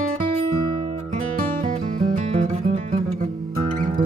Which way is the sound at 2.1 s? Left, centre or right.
Right.